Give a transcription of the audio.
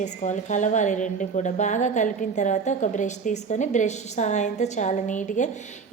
చేసుకోవాలి, కలవాలి రెండు కూడా. బాగా కలిపిన తర్వాత ఒక బ్రష్ తీసుకొని బ్రష్ సహాయంతో చాలా నీట్గా.